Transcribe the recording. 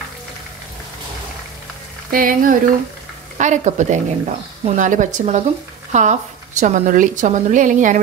തേങ്ങ ഒരു അര കപ്പ് തേങ്ങ ഉണ്ടാവും. 3-4 പച്ചമുളകും ഹാഫ് ചുമന്നുള്ളി അല്ലെങ്കിൽ ഞാനിവിടെ